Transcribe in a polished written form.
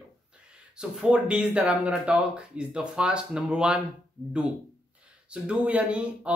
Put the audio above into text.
So 4 D's that I'm gonna talk is the first, number one, do. So do यानी